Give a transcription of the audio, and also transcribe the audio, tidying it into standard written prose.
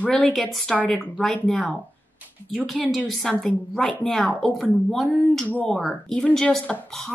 Really get started right now. You can do something right now. Open one drawer, even just a part.